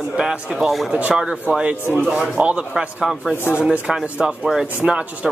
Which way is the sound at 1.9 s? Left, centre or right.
Centre.